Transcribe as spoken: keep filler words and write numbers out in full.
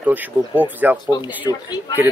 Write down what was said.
Того, щоб Бог взяв повністю.